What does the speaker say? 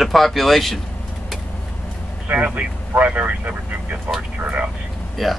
The population. Sadly, primaries never do get large turnouts. Yeah.